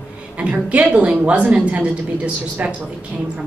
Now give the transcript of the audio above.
And her giggling wasn't intended to be disrespectful. It came from